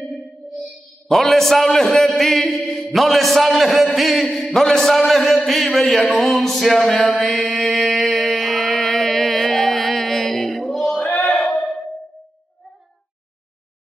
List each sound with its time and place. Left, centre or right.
0.1 s music: centre
0.6 s a man's voice: centre
7.8 s a sound: centre
8.7 s music: centre